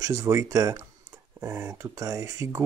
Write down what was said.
Przyzwoite tutaj figury.